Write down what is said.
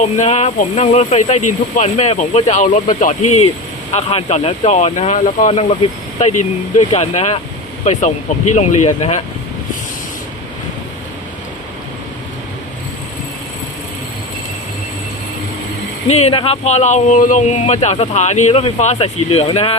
นะฮะผมนั่งรถไฟใต้ดินทุกวันแม่ผมก็จะเอารถมาจอดที่อาคารจอดแล้วจอดนะฮะแล้วก็นั่งรถไฟใต้ดินด้วยกันนะฮะไปส่งผมที่โรงเรียนนะฮะ นี่นะครับพอเราลงมาจากสถานีรถไฟฟ้าสายสีเหลืองนะฮะ